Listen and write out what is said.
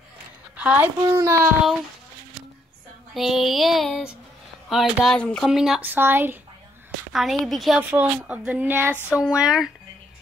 Hi, Bruno. There he is. Alright, guys, I'm coming outside. I need to be careful of the nest somewhere.